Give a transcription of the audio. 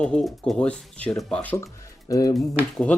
Когось з черепашок, будь-кого.